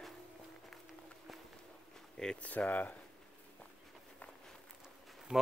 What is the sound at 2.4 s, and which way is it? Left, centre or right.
Speech, left.